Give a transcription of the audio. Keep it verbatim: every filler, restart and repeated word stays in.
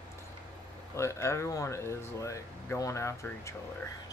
Like, everyone is like going after each other.